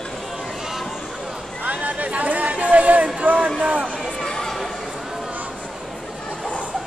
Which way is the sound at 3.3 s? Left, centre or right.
Right.